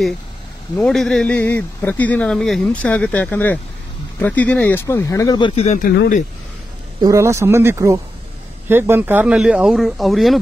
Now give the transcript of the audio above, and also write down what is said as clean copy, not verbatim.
ನೋಡಿದ್ರೆ ಇಲ್ಲಿ ಪ್ರತಿದಿನ ನಮಗೆ ಹಿಂಸೆ ಆಗುತ್ತೆ. ಯಾಕಂದ್ರೆ ಪ್ರತಿದಿನ ಎಷ್ಟೊಂದು ಹೆಣಗಳು ಬರ್ತಿದೆ ಅಂತ ಹೇಳಿ ನೋಡಿ. ಇವರೆಲ್ಲ ಸಂಬಂಧಿಕರು ಹೇಗೆ ಬಂದು ಕಾರ್ನಲ್ಲಿ ಅವ್ರೇನು.